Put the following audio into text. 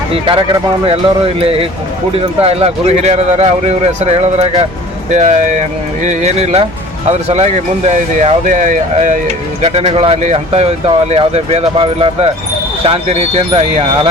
ಈ ಕಾರ್ಯಕ್ರಮವನ್ನು ಎಲ್ಲರೂ ಇಲ್ಲಿ ಕೂಡಿದಂಥ ಎಲ್ಲ ಗುರು ಹಿರಿಯರಿದ್ದಾರೆ. ಅವರು ಇವ್ರ ಹೆಸರು ಹೇಳೋದ್ರಾಗ ಏನಿಲ್ಲ. ಅದ್ರ ಸಲುವಾಗಿ ಮುಂದೆ ಇದು ಯಾವುದೇ ಘಟನೆಗಳಾಗಲಿ, ಅಂಥವು ಇಂಥವು ಯಾವುದೇ ಭೇದ ಭಾವ ಇಲ್ಲಾರ್ದ ಶಾಂತಿ ರೀತಿಯಿಂದ ಈ.